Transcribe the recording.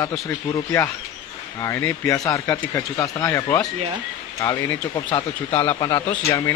Rp100.000. Nah, ini biasa harga 3,5 juta ya, Bos. Iya. Kali ini cukup 1.800.000. Yang minat.